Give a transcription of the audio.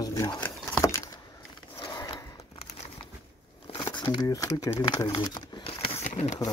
Разбил. Две суки, один к один.